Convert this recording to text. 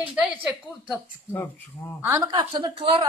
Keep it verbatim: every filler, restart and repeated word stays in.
Да эсекку топчукну. Топчукну. Аны къатыны Клара.